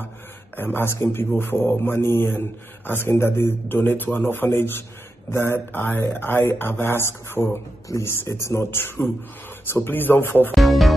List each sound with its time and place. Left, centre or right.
0.6 s a man's voice: left
10.5 s speech: centre